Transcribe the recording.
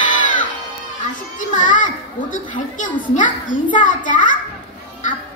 아쉽지만 모두 밝게 웃으며 인사하자.